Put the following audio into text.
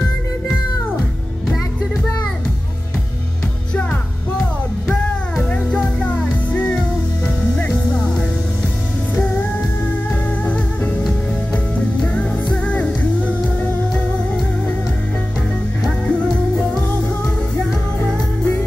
And now, back to the band. Cak Bon Band. Enjoy guys. See you next time. Aku mohon kau.